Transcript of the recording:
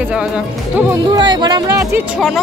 যাওয়া যাক। তো বন্ধুরা, এবার আমরা আছি 6।